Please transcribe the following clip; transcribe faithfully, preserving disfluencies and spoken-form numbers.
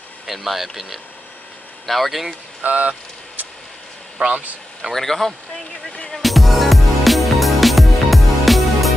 In my opinion. Now we're getting uh, Brahms, and we're gonna go home. Thank you for choosing.